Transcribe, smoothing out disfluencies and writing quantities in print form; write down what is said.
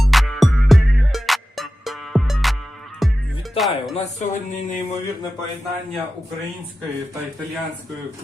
Вітаю! У нас сьогодні неймовірне поєднання української та італіянської.